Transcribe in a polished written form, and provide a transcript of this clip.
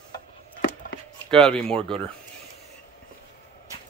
Gotta be more gooder.